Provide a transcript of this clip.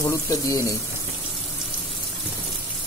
হলুদটা দিয়ে নেই।